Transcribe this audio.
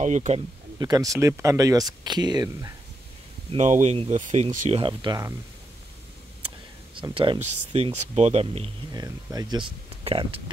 You can sleep under your skin knowing the things you have done. Sometimes things bother me and I just can't.